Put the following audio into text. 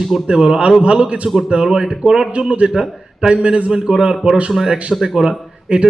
করতে পারো, আরও ভালো কিছু করতে পারো। এটা করার জন্য যেটা টাইম ম্যানেজমেন্ট করা আর পড়াশোনা একসাথে করা, এটা।